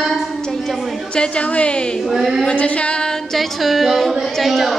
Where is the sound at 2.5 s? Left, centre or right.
Left.